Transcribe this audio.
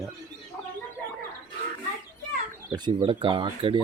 പക്ഷെ ഇവിടെ കാക്കടി.